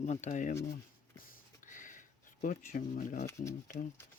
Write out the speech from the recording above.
Мотаємо скотчем малярним, так.